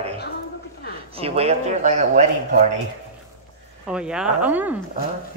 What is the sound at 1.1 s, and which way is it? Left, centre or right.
Speech, centre.